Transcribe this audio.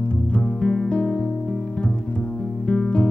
(no speech)